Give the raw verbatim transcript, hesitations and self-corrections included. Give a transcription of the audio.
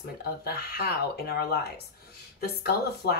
Of the how in our lives. The skull of